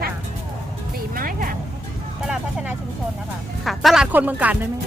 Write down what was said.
สี่ไม้ค่ะ ตลาดพัฒนาชุมชนนะคะ ค่ะ ตลาดคนเมืองกาญได้ไหม?